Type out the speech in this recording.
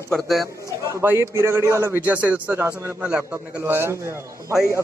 करते हैं। तो भाई ये पीरागढ़ी वाला विजय सेल्स था जहाँ से मैंने अपना लैपटॉप निकलवाया। तो भाई।